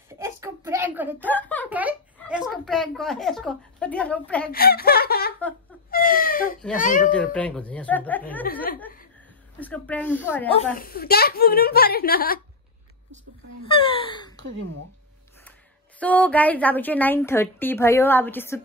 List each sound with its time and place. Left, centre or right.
0.2 s a sound: centre
1.3 s a woman's voice: centre
4.5 s speech: left
5.9 s a sound: left
6.8 s a child's voice: left
7.3 s a woman's voice: centre
9.6 s a woman's voice: centre
10.5 s a child's voice: left
13.7 s a sound: centre
14.6 s speech: right
16.0 s a woman's voice: centre